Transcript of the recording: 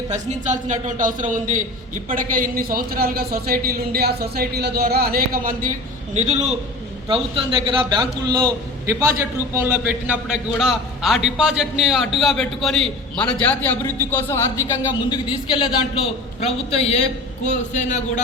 ప్రశ్నించాల్సినటువంటి అవసరం ఉంది. ఇప్పటికే ఇన్ని సంవత్సరాలుగా సొసైటీలు ఉండి ఆ సొసైటీల ద్వారా అనేక మంది నిధులు ప్రభుత్వం దగ్గర బ్యాంకుల్లో డిపాజిట్ రూపంలో పెట్టినప్పటికీ కూడా ఆ డిపాజిట్ని అడ్డుగా పెట్టుకొని మన జాతి అభివృద్ధి కోసం ఆర్థికంగా ముందుకు తీసుకెళ్లే దాంట్లో ప్రభుత్వం ఏ కోసైనా కూడా.